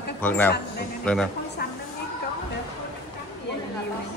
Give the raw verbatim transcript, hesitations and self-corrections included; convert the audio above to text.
Phần nào? Phần nào? Khói xanh nó biết có nữa, khói trắng trắng gì nhiều.